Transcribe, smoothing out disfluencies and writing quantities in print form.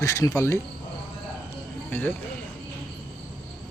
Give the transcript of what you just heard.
খ্রিস্টান পাল্লি, এই যে।